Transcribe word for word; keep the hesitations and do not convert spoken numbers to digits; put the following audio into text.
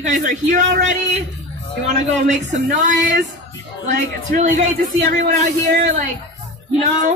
You guys are here already. You wanna go make some noise? Like, it's really great to see everyone out here. Like, you know.